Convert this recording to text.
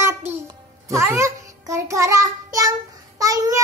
Mati. Soalnya gara-gara yang lainnya.